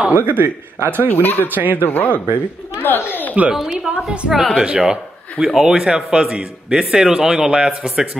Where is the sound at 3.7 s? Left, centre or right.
Centre.